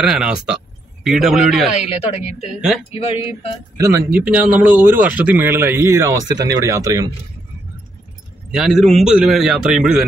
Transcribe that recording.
അനാസ്ഥ. PWD അല്ല, ഇപ്പൊ ഞാൻ നമ്മൾ ഒരു വർഷത്തിൽ മേളിലായി ഈ ഒരു അവസ്ഥയിൽ തന്നെ ഇവിടെ യാത്ര ചെയ്യണം. ഞാൻ ഇതിനു മുമ്പ് ഇതിൽ യാത്ര ചെയ്യുമ്പോൾ ഇത്.